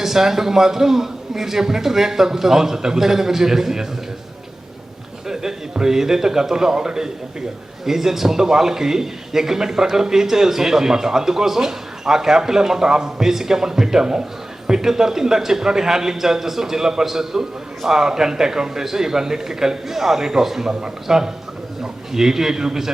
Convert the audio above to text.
శాండ్కు మాత్రం మీరు చెప్పినట్టు రేట్ తగ్గుతుంది. అవును సార్, అంతే కదా మీరు చెప్పింది? Yes sir, yes. అంటే అదే ఇప్పుడు ఏదైతే గతంలో ఆల్రెడీ ఎంపీ గారు ఏజెన్సీ ఉందో వాళ్ళకి అగ్రిమెంట్ ప్రకారం పే చేయాల్సి ఉంది అనమాట. అందుకోసం ఆ క్యాపిటల్ అమౌంట్, ఆ బేసిక్ అమౌంట్ పెట్టాము. పెట్టిన తర్వాత ఇందాక చెప్పినట్టు హ్యాండ్లింగ్ ఛార్జెస్, జిల్లా పరిషత్తు, ఆ టెంట్ అకామిడేషన్, ఇవన్నిటికీ కలిపి ఆ రేట్ వస్తుంది అనమాట. Sir. ₹88.